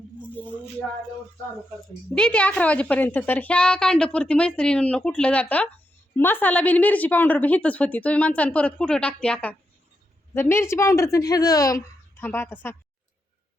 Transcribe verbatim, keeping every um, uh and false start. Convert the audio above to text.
उद्या आल्यावर चालू करता येईल. देते अकरा वाजेपर्यंत. तर ह्या कांडपुरती मैत्रिणींना कुठलं जातं मसाला बिन मिरची पावडर बी हितच होती. तुम्ही माणसानं परत कुठं टाकते आका जर मिरची पावडरचं ह्याचं. थांबा आता सांग.